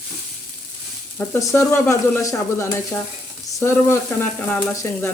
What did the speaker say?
आता सर्व बाजूला साबुदाण्याच्या सर्व कणाकणाला शेंगदाणा.